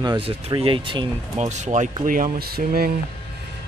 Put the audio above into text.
No, it's a 318 most likely, I'm assuming.